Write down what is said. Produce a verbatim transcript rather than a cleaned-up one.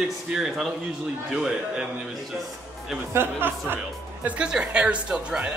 Experience. I don't usually do it, and it was just, it was, it was surreal. It's because your hair's still dry.